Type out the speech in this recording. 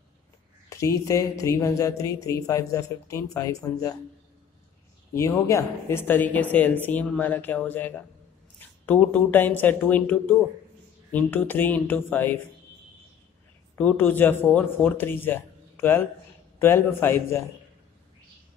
3 से 3 1 ज़ा 3, 3 5 ज़ा 15, 5 1 ज़ा, ये हो गया। इस तरीके से LCM हमारा क्या हो जाएगा, 2 2 टाइम्स है, 2 into 2 into 3 into 5, 2 2 ज़ा 4, 4 3 ज़ा 12, 12 5 ज़ा।